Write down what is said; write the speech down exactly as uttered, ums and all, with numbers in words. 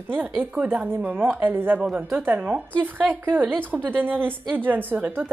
Et qu'au dernier moment, elle les abandonne totalement, qui ferait que les troupes de Daenerys et Jon seraient totalement